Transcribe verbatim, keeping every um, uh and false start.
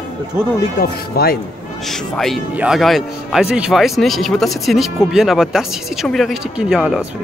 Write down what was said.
Betonung liegt auf Schwein. Schwein, ja geil. Also ich weiß nicht, ich würde das jetzt hier nicht probieren, aber das hier sieht schon wieder richtig genial aus.